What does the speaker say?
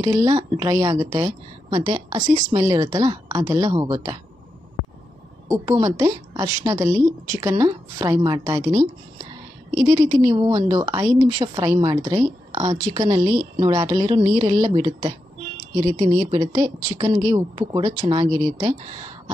ನೀರೆಲ್ಲ ಡ್ರೈ ಆಗುತ್ತೆ ಮತ್ತು ಹಸಿ ಸ್ಮೆಲ್ ಇರುತ್ತಲ್ಲ ಅದೆಲ್ಲ ಹೋಗುತ್ತೆ. ಉಪ್ಪು ಮತ್ತು ಅರಿಶಿಣದಲ್ಲಿ ಚಿಕನ್ನ ಫ್ರೈ ಮಾಡ್ತಾಯಿದ್ದೀನಿ. ಇದೇ ರೀತಿ ನೀವು ಒಂದು 5 ನಿಮಿಷ ಫ್ರೈ ಮಾಡಿದ್ರೆ ಚಿಕನಲ್ಲಿ ನೋಡಿ ಅದರಲ್ಲಿರೋ ನೀರೆಲ್ಲ ಬಿಡುತ್ತೆ. ಈ ರೀತಿ ನೀರು ಬಿಡುತ್ತೆ. ಚಿಕನ್ಗೆ ಉಪ್ಪು ಕೂಡ ಚೆನ್ನಾಗಿ ಹಿಡಿಯುತ್ತೆ.